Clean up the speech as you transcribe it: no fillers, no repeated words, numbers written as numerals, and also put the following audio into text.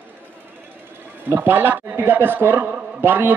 पहला व्यक्तिगत स्कोर बारी।